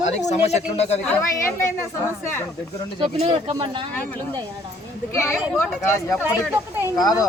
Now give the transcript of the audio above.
అది సమస్య ఎట్లుండదు అది? 20 ఏళ్ళైంది ఆ సమస్య. దగ్గరుండి ఎప్పటికి కాదు.